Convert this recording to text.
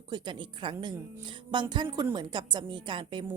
คุยกันอีกครั้งหนึ่ง บางท่านคุณเหมือนกับจะมีการไปมู